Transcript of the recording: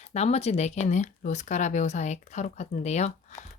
나머지 4개는 로스카라베오사의 타로 카드인데요.